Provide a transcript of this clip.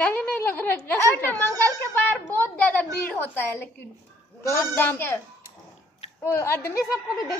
ही नहीं लग रहा है। और ना मंगल के बार बहुत ज्यादा भीड़ होता है, लेकिन तो वो आदमी सबको भी।